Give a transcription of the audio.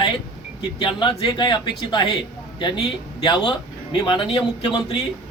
आहेत की त्यांना जे काही अपेक्षित आहे त्यांनी द्यावं. मी माननीय मुख्यमंत्री.